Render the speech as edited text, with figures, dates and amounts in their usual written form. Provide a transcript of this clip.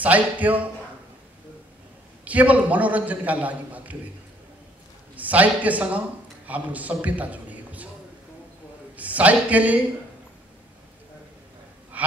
साहित्य केवल मनोरञ्जनका लागि मात्रै होइन, साहित्यसँग हाम्रो सभ्यता जोडिएको छ। साहित्यले।